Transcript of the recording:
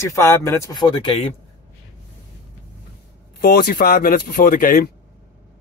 45 minutes before the game. 45 minutes before the game.